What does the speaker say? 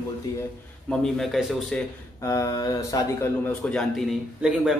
बोलती है मम्मी मैं कैसे उससे शादी कर लूँ, मैं उसको जानती नहीं। लेकिन।